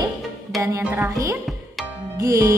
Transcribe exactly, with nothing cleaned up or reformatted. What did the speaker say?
dan yang terakhir G.